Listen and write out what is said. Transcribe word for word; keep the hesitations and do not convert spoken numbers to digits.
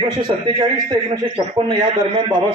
एकोणीसशे सत्तेचाळीस ते एकोणीसशे छप्पन्न या दरम्यान बाबा.